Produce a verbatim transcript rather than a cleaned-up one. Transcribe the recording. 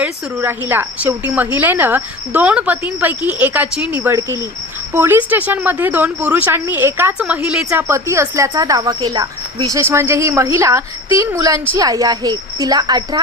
सुरू राहिला. शेवटी महिलेनं दोन पतींपैकी एकाची निवड केली. पोलीस स्टेशनमध्ये दोन पुरुषांनी एकाच महिलेचा पती असल्याचा दावा केला. विशेष म्हणजे ही महिला तीन मुलांची आई आहे. तिला अठरा.